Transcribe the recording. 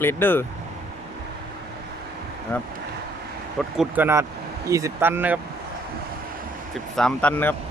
กรดเดอร์ นะครับ รถขุดขนาด 20 ตันนะครับ 13 ตันนะครับ